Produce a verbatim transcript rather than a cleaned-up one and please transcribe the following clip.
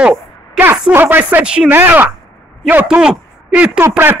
Que a surra vai ser de chinela. YouTube, e tu prepara.